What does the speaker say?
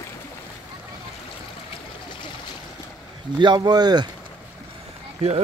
Jawohl. Hier.